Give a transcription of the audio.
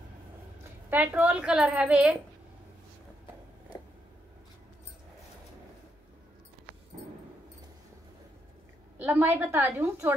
Petrol colour है वे। लंबाई बता दूं, चौड़ा।